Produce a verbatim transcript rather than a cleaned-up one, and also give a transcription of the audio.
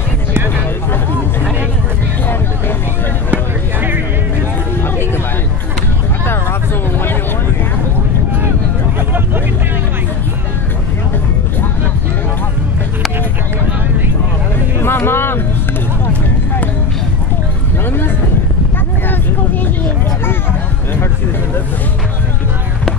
I'll think about it. I thought Robson was one hit wonder. My mom. Really? Hard to see this.